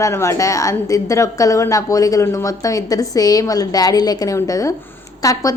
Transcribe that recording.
అనమాట. అంత ఇద్దరు ఒక్కరు కూడా నా పోలికలు ఉండు, మొత్తం ఇద్దరు సేమ్ వాళ్ళ డాడీ లెక్కనే ఉంటారు. కాకపోతే.